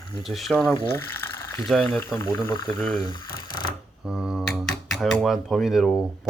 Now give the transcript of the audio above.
이제 실현하고 디자인했던 모든 것들을 가용한 범위 내로.